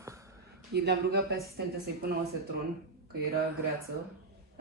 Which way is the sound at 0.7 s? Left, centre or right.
Right.